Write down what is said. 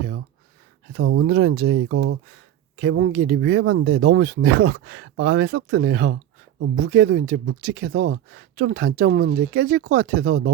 그래서 오늘은 이제 이거 개봉기 리뷰해봤는데 너무 좋네요. 마음에 썩 드네요. 무게도 이제 묵직해서 좀 단점은 이제 깨질 것 같아서.